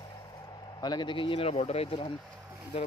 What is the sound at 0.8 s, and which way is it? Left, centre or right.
Speech, left.